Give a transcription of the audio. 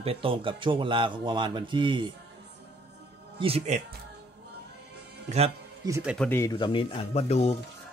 ไปตรงกับช่วงเวลาของประมาณวันที่ 21 นะครับ 21 พอดีดูตามนี้มาดู